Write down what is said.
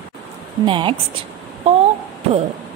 Next, O, P.